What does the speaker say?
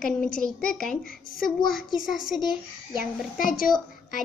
Akan menceritakan sebuah kisah sedih yang bertajuk.